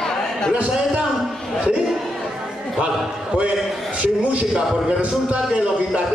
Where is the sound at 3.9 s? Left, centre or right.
Right.